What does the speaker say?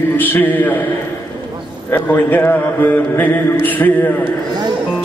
Περιουσία, έχω μια περιουσία.